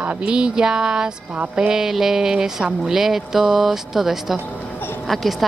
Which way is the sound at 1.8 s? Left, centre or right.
Centre.